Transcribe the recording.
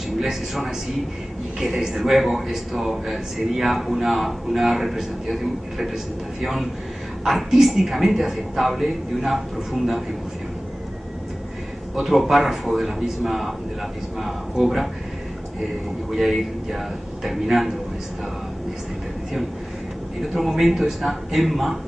Ingleses son así y que desde luego esto sería una representación artísticamente aceptable de una profunda emoción. Otro párrafo de la misma obra, y voy a ir ya terminando esta intervención. En otro momento está Emma.